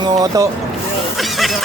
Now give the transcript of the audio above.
Ngoto.